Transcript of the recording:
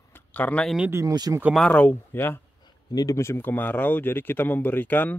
Karena ini di musim kemarau ya. Ini di musim kemarau, jadi kita memberikan.